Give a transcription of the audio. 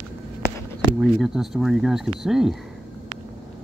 See if we can get this to where you guys can see.